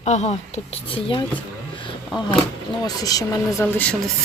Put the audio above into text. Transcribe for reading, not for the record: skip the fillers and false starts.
Ага, тут ці яйця. Ага, ну ось ще в мене залишились.